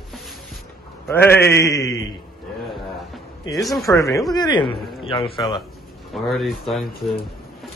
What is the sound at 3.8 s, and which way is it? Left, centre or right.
A man's voice, centre.